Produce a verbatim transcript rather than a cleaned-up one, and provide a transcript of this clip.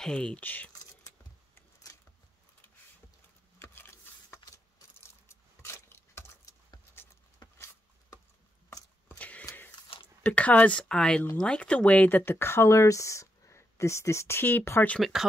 Page. Because I like the way that the colors, this, this tea parchment color,